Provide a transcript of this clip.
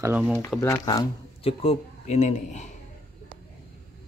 Kalau mau ke belakang cukup ini nih.